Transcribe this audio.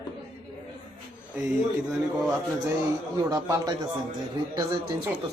এই কি জানি আপনি যে ইয়েটা পাল্টাইতেছেন, যে রেটটা যে চেঞ্জ করতেছেন।